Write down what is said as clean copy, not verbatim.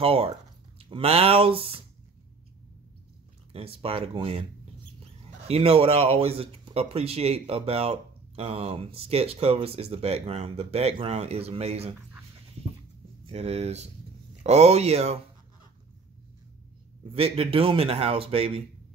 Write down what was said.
Hard. Miles and Spider-Gwen. You know what I always appreciate about sketch covers is the background. The background is amazing. It is. Oh, yeah. Victor Doom in the house, baby.